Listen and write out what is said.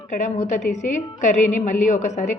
ఇక్కడ మూత తీసి కర్రీని మళ్ళీ ఒకసారి.